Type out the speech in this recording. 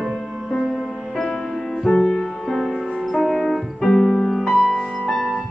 (no speech)